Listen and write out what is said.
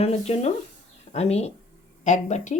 বানানোর জন্য আমি এক বাটি।